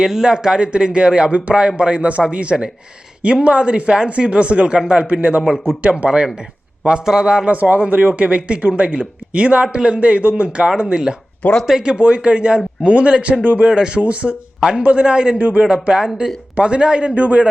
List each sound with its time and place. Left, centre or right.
0.0 s speech: centre; by 6.1 s right
6.1 s a man's voice: right
7.4 s speech: right
10.6 s a man's voice: right
11.9 s speech: right
13.4 s speech: right
13.7 s speech: right
14.6 s speech: right
15.4 s a man's voice: right
15.6 s a man's voice: centre
17.2 s speech: right